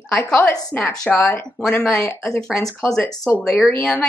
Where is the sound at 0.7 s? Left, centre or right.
Left.